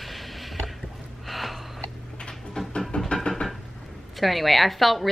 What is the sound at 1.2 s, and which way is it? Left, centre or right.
Sniff, centre.